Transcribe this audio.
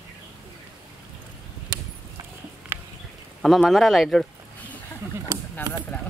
అమ్మ మన్మరాలా ఇటు.